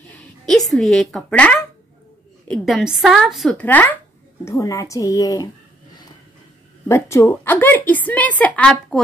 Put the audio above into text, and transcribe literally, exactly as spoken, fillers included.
इसलिए कपड़ा एकदम साफ सुथरा धोना चाहिए। बच्चों, अगर इसमें से आपको।